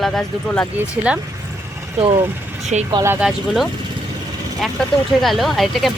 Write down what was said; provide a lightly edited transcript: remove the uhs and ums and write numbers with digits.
কলা গাছ দুটো লাগিয়েছিলাম, তো সেই কলা গাছগুলো একটা তো উঠে গেল, আর এটাকে।